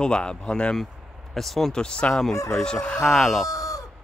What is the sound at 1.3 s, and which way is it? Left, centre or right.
Speech, centre.